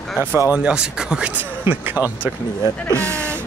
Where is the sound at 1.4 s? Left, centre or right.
Right.